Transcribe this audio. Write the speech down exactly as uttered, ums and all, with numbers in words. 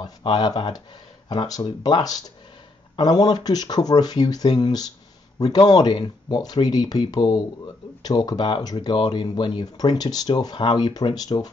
I have had an absolute blast, and I want to just cover a few things regarding what three D people talk about as regarding when you've printed stuff, how you print stuff.